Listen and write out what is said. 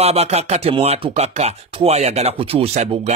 Twabakaka, temwatukaka, twayagala kukyusa.